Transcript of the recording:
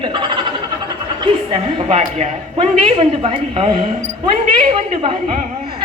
ಕೃಷ್ಣ. ಭಾಗ್ಯ. ಒಂದೇ ಒಂದು ಬಾರಿ, ಒಂದೇ ಒಂದು ಬಾರಿ.